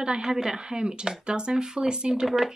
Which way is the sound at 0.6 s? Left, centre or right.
Right.